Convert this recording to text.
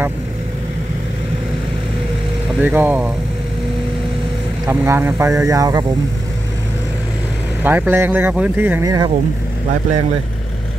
ครับ ตอนนี้ก็ ทำงานกันไปยาวๆครับผม หลายแปลงเลยครับพื้นที่แห่งนี้นะครับผมหลายแปลงเลย